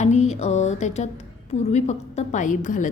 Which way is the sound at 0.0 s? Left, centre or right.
Left.